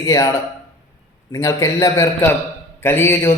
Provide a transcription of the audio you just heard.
യാണ്. നിങ്ങൾക്കെല്ലാ പേർക്കും കലിയുഗ.